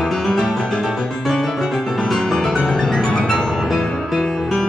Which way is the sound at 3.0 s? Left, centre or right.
Centre.